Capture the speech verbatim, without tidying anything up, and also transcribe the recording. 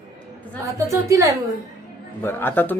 आता चौथीला आहे मग. बरं, आता तुम्ही.